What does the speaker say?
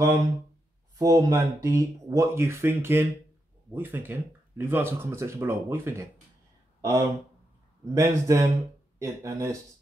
Come 4 man deep. What you thinking? What you thinking? Leave your answer in the comment section below. What you thinking? Men's them and it's.